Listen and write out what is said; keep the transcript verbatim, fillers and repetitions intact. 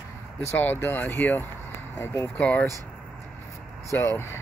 It's all done here on both cars. So.